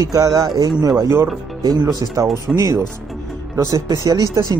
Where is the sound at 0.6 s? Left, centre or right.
Right.